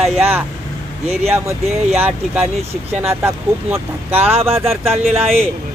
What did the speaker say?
या एरियामध्ये या ठिकाणी शिक्षणाचा खूप मोठा काळा बाजार चाललेला आहे.